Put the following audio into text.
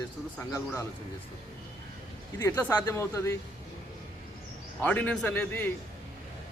చేస్తున్నారు, సంఘాలు కూడా ఆలోచన చేస్తున్నారు. ఇది ఎట్లా సాధ్యమవుతుంది? ఆర్డినెన్స్ అనేది.